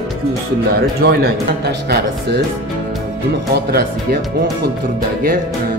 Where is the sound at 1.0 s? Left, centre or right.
Right.